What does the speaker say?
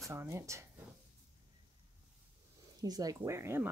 On it. He's like, where am